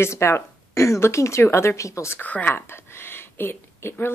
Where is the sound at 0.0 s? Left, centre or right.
Left.